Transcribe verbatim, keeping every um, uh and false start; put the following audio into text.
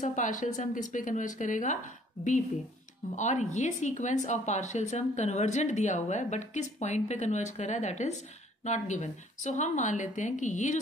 Of partial sum किस पे converge करेगा? बी पे। और ये sequence of partial sum convergent दिया हुआ है, बट किस पॉइंट पे कन्वर्ज कर रहा है, that is not given. So हम मान लेते हैं कि ये जो।